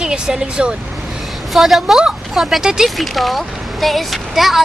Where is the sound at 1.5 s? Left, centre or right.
Centre.